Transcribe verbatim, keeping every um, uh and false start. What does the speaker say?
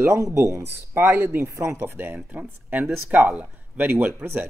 Long bones piled in front of the entrance and the skull, very well preserved.